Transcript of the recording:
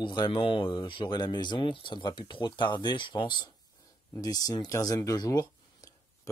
Où vraiment j'aurai la maison. Ça ne devrait plus trop tarder, je pense, d'ici une quinzaine de jours.